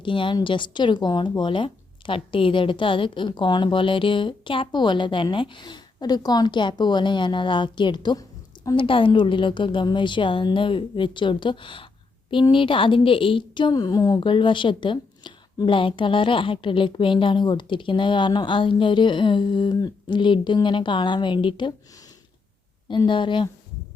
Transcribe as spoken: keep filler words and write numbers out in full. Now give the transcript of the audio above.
ഞാൻ ജസ്റ്റ് ഒരു കോൺ പോലെ കട്ട് ചെയ്തെടുത്ത് അത് കോൺ പോലെ ഒരു ക്യാപ്പ് പോലെ തന്നെ ഒരു കോൺ ക്യാപ്പ് പോലെ ഞാനതാക്കിയെടുത്തു. എന്നിട്ട് അതിന്റെ ഉള്ളിലൊക്കെ ഗം വെച്ച് അതൊന്ന് വെച്ച് കൊടുത്തു. പിന്നീട് അതിന്റെ ഏറ്റവും മുകൾ വശത്ത് black colour acrylic പെയിൻറ്റാണ് കൊടുത്തിരിക്കുന്നത്. കാരണം അതിന്റെ ഒരു ലിഡ് ഇങ്ങനെ കാണാൻ വേണ്ടിയിട്ട്, എന്താ പറയുക.